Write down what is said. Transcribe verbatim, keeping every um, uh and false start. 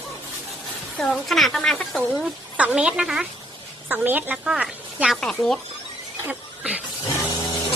สูงขนาดประมาณสักสูงสองเมตรนะคะ สองเมตรแล้วก็ยาวแปดเมตรครับ